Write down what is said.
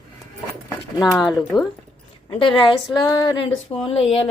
4 అంటే రైస్లో 2 స్పూన్లు వేయాలి.